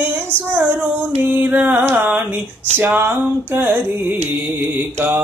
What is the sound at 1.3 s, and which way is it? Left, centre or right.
Music, right.